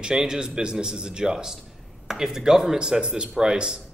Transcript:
Changes, businesses adjust. If the government sets this price,